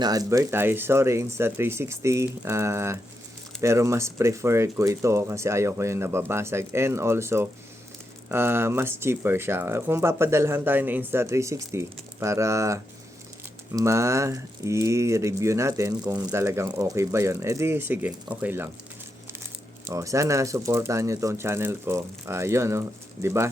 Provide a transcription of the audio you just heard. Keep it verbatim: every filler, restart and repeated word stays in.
Na-advertise. Sorry, Insta three sixty. Uh, pero mas prefer ko ito kasi ayaw ko yung nababasag. And also, uh, mas cheaper siya. Kung papadalhan tayo ng Insta three sixty para ma-i-review natin kung talagang okay ba yon, edi sige, okay lang. O, sana suportahan nyo tong channel ko. Uh, yun, no? Diba?